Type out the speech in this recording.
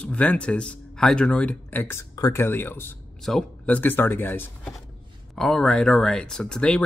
Ventus Hydranoid X Krakelios. So let's get started, guys. Alright, so today we're